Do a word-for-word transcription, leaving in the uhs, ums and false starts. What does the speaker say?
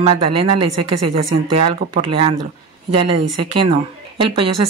Magdalena le dice que si ella siente algo por Leandro. Ella le dice que no. El pollo se